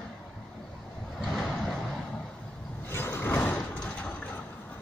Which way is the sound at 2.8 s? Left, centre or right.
Left.